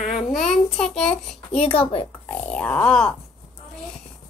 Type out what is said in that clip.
책을 읽어볼 거예요.